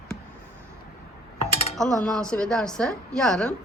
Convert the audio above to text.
Allah nasip ederse yarın.